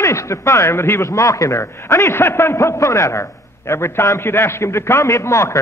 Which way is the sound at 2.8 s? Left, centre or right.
Left.